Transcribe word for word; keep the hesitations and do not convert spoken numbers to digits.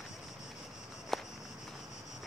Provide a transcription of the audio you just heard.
(no speech)